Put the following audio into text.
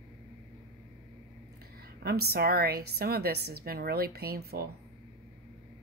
I'm sorry, some of this has been really painful.